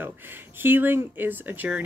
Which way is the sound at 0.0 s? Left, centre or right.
Right.